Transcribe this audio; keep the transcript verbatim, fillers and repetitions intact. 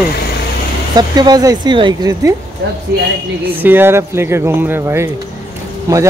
सबके पास ऐसी बाइक रहती, सब C R F लेके C R F लेके घूम रहे भाई, मजा।